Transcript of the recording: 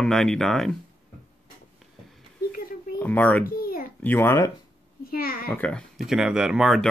199. You got a Amara, you want it? Yeah. Okay, you can have that. Amara.